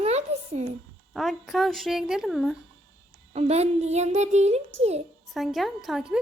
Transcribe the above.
Neredesin? Ay Kaan, şuraya gidelim mi? Ben yanında değilim ki. Sen gel, takip.